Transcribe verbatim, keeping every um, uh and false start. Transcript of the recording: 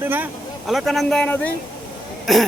అలకనంద నది.